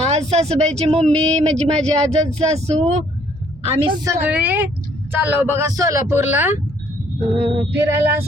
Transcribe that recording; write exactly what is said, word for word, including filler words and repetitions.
आज सासूबाईची मम्मी म्हणजे माझी आजच सासू, आम्ही सगळे चाललो बघा सोलापूरला अं, फिरायला.